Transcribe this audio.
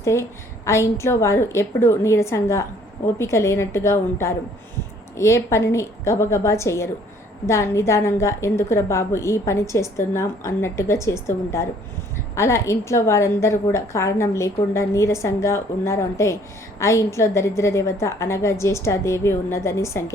ఆ ఇంట్లో వారు ఎప్పుడూ నీరసంగా, ఓపిక లేనట్టుగా ఉంటారు. ఏ పనిని గబగబా చెయ్యరు. నిదానంగా ఎందుకురా బాబు ఈ పని చేస్తున్నాం అన్నట్టుగా చేస్తూ ఉంటారు. అలా ఇంట్లో వారందరూ కూడా కారణం లేకుండా నీరసంగా ఉన్నారంటే ఆ ఇంట్లో దరిద్ర దేవత అనగా జ్యేష్ఠాదేవి ఉన్నదని సంకేతం.